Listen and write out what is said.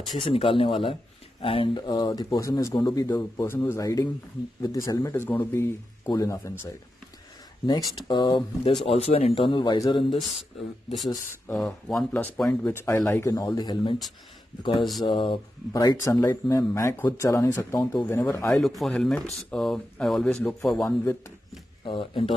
अच्छे से निकालने वाला है, and the person who is riding with this helmet is going to be cool enough inside. Next, there's also an internal visor in this. This is one plus point which I like in all the helmets, because bright sunlight में मैं खुद चला नहीं सकता हूँ, तो whenever I look for helmets, I always look for one with internal.